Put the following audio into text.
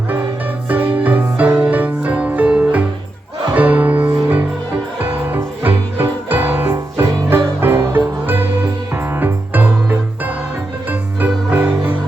(no speech)